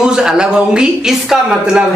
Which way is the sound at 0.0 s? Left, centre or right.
Centre.